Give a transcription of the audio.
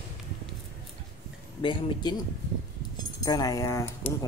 B29 cây này cũng còn.